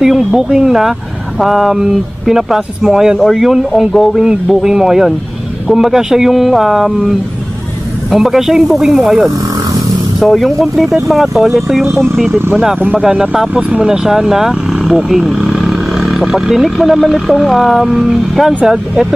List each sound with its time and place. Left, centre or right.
0.0 s speech: centre
3.2 s speech: centre
3.4 s speech: centre
4.2 s speech: centre
8.1 s speech: centre
12.3 s speech: right
13.0 s speech: centre